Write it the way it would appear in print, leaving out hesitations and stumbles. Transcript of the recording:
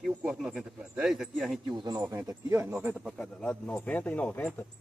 Aqui o corte 90 para 10, aqui a gente usa 90 aqui, ó, 90 para cada lado, 90 e 90.